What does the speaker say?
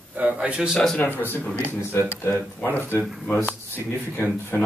I chose South Sudan for a simple reason, is that one of the most significant phenomena.